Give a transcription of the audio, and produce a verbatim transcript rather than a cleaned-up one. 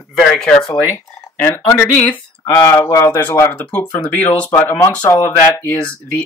very carefully. And underneath, uh, well, there's a lot of the poop from the beetles, but amongst all of that is the